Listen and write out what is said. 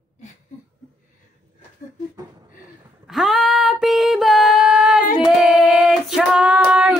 Happy birthday, Charlie!